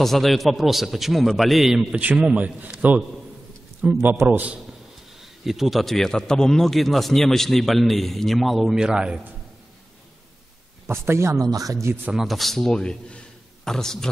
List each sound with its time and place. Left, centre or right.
0.0 s a man's voice: centre
2.0 s a man's voice: centre
3.8 s a man's voice: right
5.1 s a man's voice: centre
8.7 s a man's voice: centre
10.9 s speech: right
11.4 s speech: right
12.1 s a man's voice: centre